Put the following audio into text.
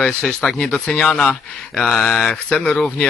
Jest tak niedoceniana. Chcemy również